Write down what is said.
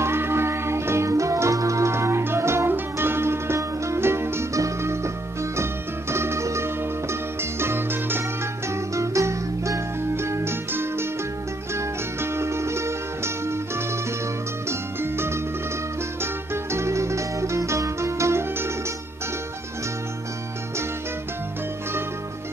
I immortal.